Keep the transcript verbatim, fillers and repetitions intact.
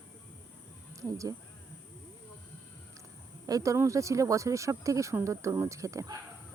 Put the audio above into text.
এই যে এই তরমুজটা ছিল বছরের সব থেকে সুন্দর তরমুজ খেতে।